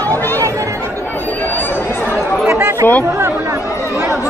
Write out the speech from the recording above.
So.